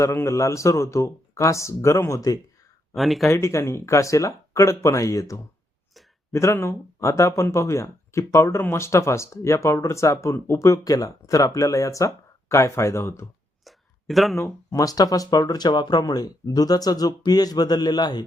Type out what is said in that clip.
रंग लालसर होतो, कास गरम होते आणि काही ठिकाणी कासेला कडकपणाही येतो. मित्रांनो, आता आपण पाहूया की पावडर मस्टाफास्ट या पावडरचा आपण उपयोग केला तर आपल्याला याचा काय फायदा होतो. मित्रांनो, मस्टाफास्ट पावडरच्या वापरामुळे दुधाचा जो pH बदललेला आहे.